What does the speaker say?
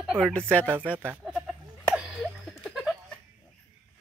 ওর একটু চেতা চেতা।